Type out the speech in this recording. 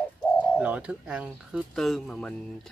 Loại thức ăn thứ tư mà mình.